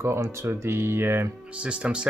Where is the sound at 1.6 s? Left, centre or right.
Centre.